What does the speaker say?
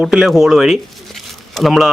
ഔട്ടിലെ whole വഴി നമ്മൾ